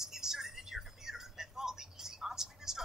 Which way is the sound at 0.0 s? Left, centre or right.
Centre.